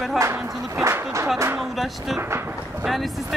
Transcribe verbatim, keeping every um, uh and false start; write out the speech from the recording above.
Hayvancılık yaptık, tarımla uğraştık. Yani sistem.